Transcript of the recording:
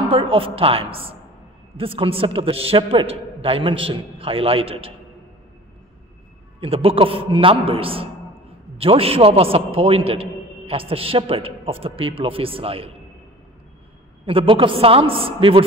Number of times this concept of the shepherd dimension highlighted. In the book of Numbers, Joshua was appointed as the shepherd of the people of Israel. In the book of Psalms, we would